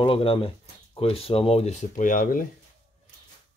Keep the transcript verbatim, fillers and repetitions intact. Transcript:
Holograme koji su vam ovdje se pojavili.